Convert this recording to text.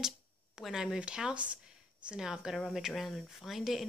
When I moved house, so now I've got to rummage around and find it in